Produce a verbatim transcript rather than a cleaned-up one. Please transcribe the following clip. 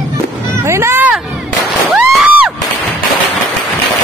Ayun na! Woo!